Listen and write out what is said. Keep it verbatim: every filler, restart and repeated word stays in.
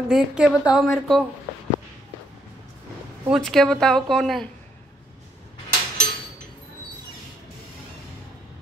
देख के बताओ मेरे को, पूछ के बताओ कौन है।